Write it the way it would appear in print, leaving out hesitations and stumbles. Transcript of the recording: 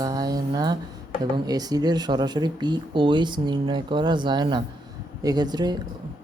না এবং অ্যাসিডের সরাসরি পিওএইচ নির্ণয় করা যায় না। এক্ষেত্রে।